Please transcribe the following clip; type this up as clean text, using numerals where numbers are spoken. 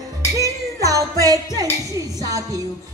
恁老爸战死沙场。